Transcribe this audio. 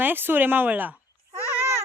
नाही, सूर्य मावळला.